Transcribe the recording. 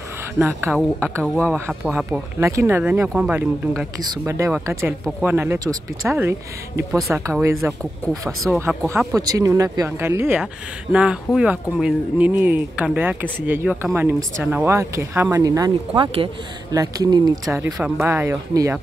Na akauawa hapo hapo, lakini nadhania kwamba alimdunga kisu baadaye wakati alipokuwa analetwa hospitali ndiposa akaweza kukufa. So hako hapo chini unavyoangalia, na huyo ako nini kando yake, sijajua kama ni msichana wake ama ni nani kwake, lakini ni taarifa ambayo ni ya.